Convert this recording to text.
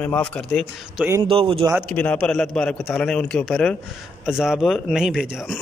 माफ़ कर दे। तो इन दो वजूहात की बिना पर अल्लाह तबारक व तआला ने उनके ऊपर अज़ाब नहीं भेजा।